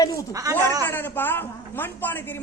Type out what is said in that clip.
ஓடு தேடாதப்பா, மண்பானை தெரியுமா?